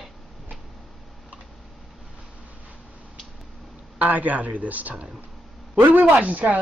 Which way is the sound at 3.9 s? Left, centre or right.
Right.